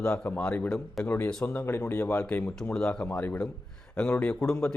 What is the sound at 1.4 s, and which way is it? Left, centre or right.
Speech, left.